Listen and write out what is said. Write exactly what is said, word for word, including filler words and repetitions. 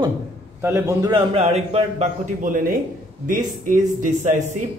তাহলে বন্ধুরা, আমরা আরেকবার বাক্যটি বলে নেই। This is decisive.